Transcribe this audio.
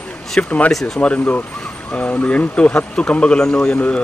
Shift ಮಾಡಿಸಿದೆ. ಸುಮಾರು ಒಂದು 8-10 ಕಂಬಗಳನ್ನು ಏನು.